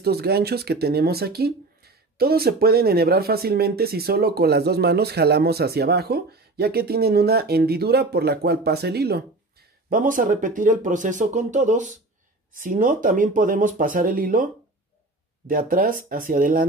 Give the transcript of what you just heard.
Estos ganchos que tenemos aquí. Todos se pueden enhebrar fácilmente si solo con las dos manos jalamos hacia abajo, ya que tienen una hendidura por la cual pasa el hilo. Vamos a repetir el proceso con todos. Si no, también podemos pasar el hilo de atrás hacia adelante.